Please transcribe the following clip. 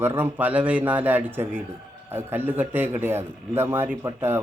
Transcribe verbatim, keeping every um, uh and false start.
வெறும் பலவையினால் அடித்த வீடு, அது கல்லுக்கட்டே கிடையாது. இந்த மாதிரிப்பட்ட.